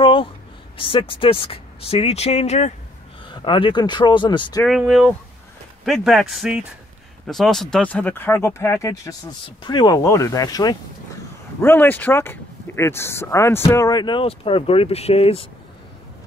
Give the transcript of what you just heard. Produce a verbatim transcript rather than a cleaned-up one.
Six disc C D changer, audio controls on the steering wheel, big back seat. This also does have the cargo package. This is pretty well loaded, actually. Real nice truck. It's on sale right now as part of Gordy Boucher's.